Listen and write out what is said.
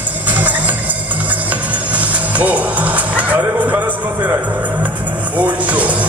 もう誰も悲しませない。もう一度。